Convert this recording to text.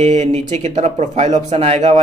नीचे की तरफ प्रोफाइल ऑप्शन आएगा।